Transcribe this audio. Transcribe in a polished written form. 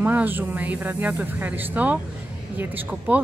Ονομάζουμε η βραδιά του Ευχαριστώ, γιατί σκοπός